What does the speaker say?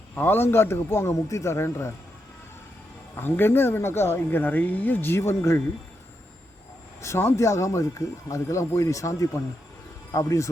ஆலங்காட்டுக்கு போ, அங்கே முக்தி தரேன்றார். அங்கே என்ன அப்படின்னாக்கா, இங்கே நிறைய ஜீவன்கள் சாந்தி ஆகாமல் இருக்குது, அதுக்கெல்லாம் போய் நீ சாந்தி பண்ணு அப்படின்னு.